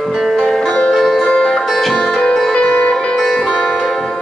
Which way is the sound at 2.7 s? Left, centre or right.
Left.